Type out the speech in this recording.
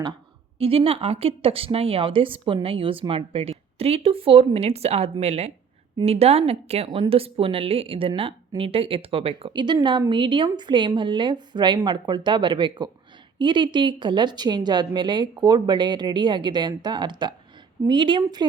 ಇದನ್ನು ಹಾಕಿದ ತಕ್ಷಣ ಯಾವುದೇ ಸ್ಪೂನ್ನ ಯೂಸ್ ಮಾಡಬೇಡಿ. 3 to 4 minutes ಆದಮೇಲೆ ನಿಧಾನಕ್ಕೆ ಒಂದು ಸ್ಪೂನಲ್ಲಿ ಇದನ್ನು ನೀಟಾಗಿ ಎತ್ಕೋಬೇಕು. ಇದನ್ನು ಮೀಡಿಯಮ್ ಫ್ಲೇಮಲ್ಲೇ ಫ್ರೈ ಮಾಡ್ಕೊಳ್ತಾ ಬರಬೇಕು. ಈ ರೀತಿ ಕಲರ್ ಚೇಂಜ್ ಆದಮೇಲೆ ಕೋಡ್ಬಳೆ ರೆಡಿಯಾಗಿದೆ ಅಂತ ಅರ್ಥ. Medium flame.